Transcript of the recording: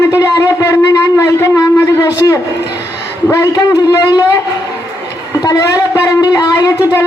അറിയപ്പെടുന്ന ഞാൻ വൈക്കം മുഹമ്മദ് ബഷീർ. വൈക്കം ജില്ലയിലെ തലയോലപ്പറമ്പിൽ 1900.